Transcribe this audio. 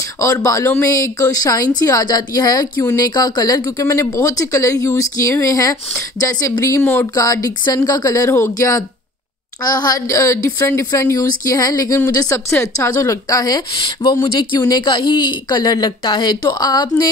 और बालों में एक शाइन सी आ जाती है क्यूने का कलर, क्योंकि मैंने बहुत से कलर यूज़ किए हुए हैं, जैसे ब्री मोड का, डिक्सन का कलर हो गया, हर different different use किए हैं, लेकिन मुझे सबसे अच्छा जो लगता है वो मुझे क्यूने का ही कलर लगता है। तो आपने।